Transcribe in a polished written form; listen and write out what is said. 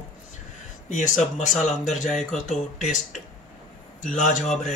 ये सब मसाला अंदर जाएगा तो टेस्ट लाजवाब रहेगा।